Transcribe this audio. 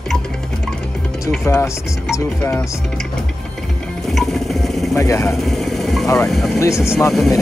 Too fast, too fast. Mega hat. All right, at least it's not a mini.